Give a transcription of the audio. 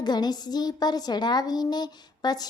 ગણેશજી પર ચઢાવીને પછી.